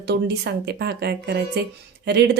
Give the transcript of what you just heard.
तोंडी सांगते, पहा काय करायचे. रीड.